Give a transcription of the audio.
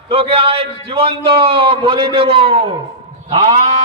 তোকে আজ জীবন্ত বলে দেব।